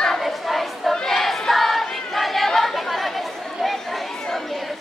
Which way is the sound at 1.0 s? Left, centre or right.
Centre.